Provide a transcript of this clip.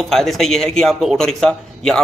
फ़ायदा इसका ये है कि आपको ऑटो रिक्शा या।